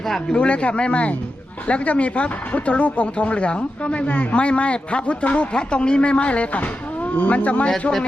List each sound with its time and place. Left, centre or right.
0.3 s speech: left